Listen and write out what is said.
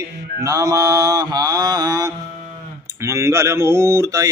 नमः। मंगलमूर्तये।